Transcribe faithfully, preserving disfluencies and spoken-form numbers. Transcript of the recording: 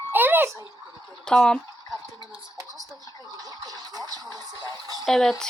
Evet. Sayın konuklarımız, Tamam. kaptanınız otuz dakika yemek ve ihtiyaç molası verdi. Evet.